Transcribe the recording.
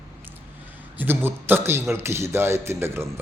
ഇത് മുത്തഖീങ്ങൾക്ക് ഹിദായത്തിന്റെ ഗ്രന്ഥം.